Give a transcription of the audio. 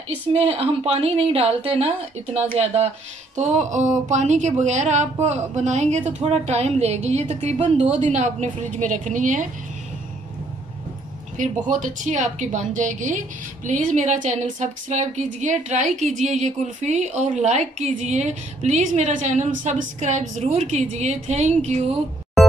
इसमें हम पानी नहीं डालते ना इतना ज़्यादा, तो पानी के बगैर आप बनाएंगे तो थोड़ा टाइम लेगी। ये तकरीबन 2 दिन आपने फ्रिज में रखनी है, फिर बहुत अच्छी आपकी बन जाएगी। प्लीज़ मेरा चैनल सब्सक्राइब कीजिए, ट्राई कीजिए ये कुल्फ़ी और लाइक कीजिए। प्लीज़ मेरा चैनल सब्सक्राइब ज़रूर कीजिए। Thank you.